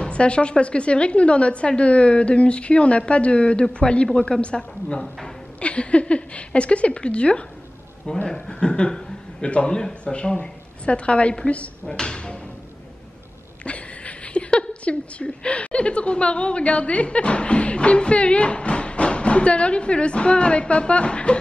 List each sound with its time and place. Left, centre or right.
0.0 s a woman's voice: left
11.8 s a woman's voice: centre
13.7 s a woman's voice: left